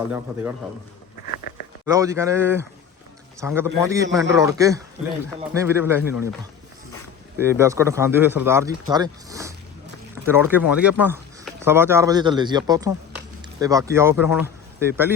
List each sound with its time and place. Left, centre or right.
1.3 s a sound: left
1.9 s speech: centre
7.3 s speech: centre